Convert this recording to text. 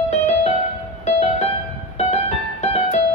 (no speech)